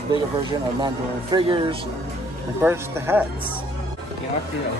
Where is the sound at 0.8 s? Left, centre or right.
Centre.